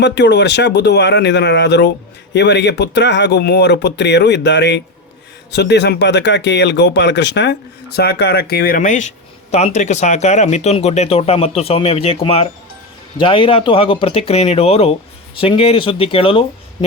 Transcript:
97 ವರ್ಷ ಬುಧವಾರ ನಿಧನರಾದರು. ಇವರಿಗೆ ಪುತ್ರ ಹಾಗೂ ಮೂವರು ಪುತ್ರಿಯರು ಇದ್ದಾರೆ. ಸುದ್ದಿ ಸಂಪಾದಕ ಕೆಎಲ್ ಗೋಪಾಲಕೃಷ್ಣ, ಸಹಕಾರ ಕೆವಿ ರಮೇಶ್, ತಾಂತ್ರಿಕ ಸಹಕಾರ ಮಿಥುನ್ ಗುಡ್ಡೆತೋಟ ಮತ್ತು ಸೌಮ್ಯ ವಿಜಯಕುಮಾರ್. ಜಾಹೀರಾತು ಹಾಗೂ ಪ್ರತಿಕ್ರಿಯೆ ನೀಡುವವರು ಶೃಂಗೇರಿ ಸುದ್ದಿ ಕೇಳಲು.